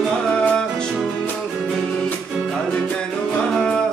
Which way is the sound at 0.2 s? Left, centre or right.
Centre.